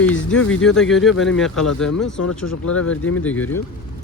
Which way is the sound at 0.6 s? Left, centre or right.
Centre.